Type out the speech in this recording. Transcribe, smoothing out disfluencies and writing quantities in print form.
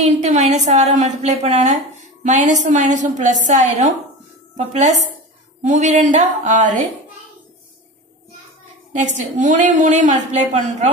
Into minus ஆறை multiply பண்ணான மைனஸும் மைனஸும் பிளஸ் ஆயிரும். இப்போ பிளஸ் மூவிரெண்டா ஆறு. நெக்ஸ்ட் மூணையும் மூணையும் மல்டிப்ளை பண்றோம்.